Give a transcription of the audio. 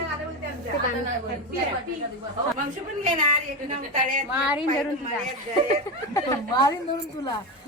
मावशी पण घेणार एक नऊ तळ्यात. मारीन धरून तुला. मारीन धरून तुला.